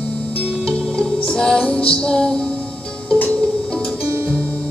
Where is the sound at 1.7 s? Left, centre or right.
Left.